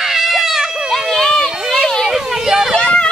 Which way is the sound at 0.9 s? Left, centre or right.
Centre.